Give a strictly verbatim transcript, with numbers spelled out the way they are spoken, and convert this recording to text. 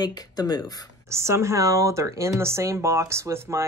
Make the move. Somehow they're in the same box with my